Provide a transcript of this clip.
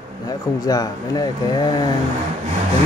Đấy, khung giờ với lại cái.